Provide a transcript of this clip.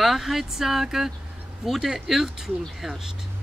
Wahrheit sage, wo der Irrtum herrscht.